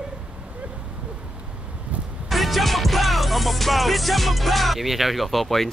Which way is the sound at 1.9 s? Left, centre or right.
Right.